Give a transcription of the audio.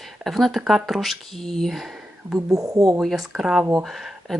Вона така трошки вибухово, яскраво.